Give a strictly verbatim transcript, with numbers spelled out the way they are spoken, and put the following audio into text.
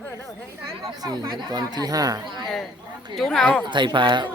สี่ขั้นตอนที่ห้า จุงเอา ไทยพา